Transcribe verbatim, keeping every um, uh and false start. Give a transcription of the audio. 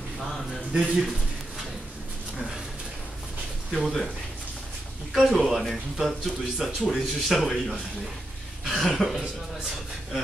できる、うん、ってことだよね。一箇所はね、本当はちょっと実は超練習した方がいい技で。うん。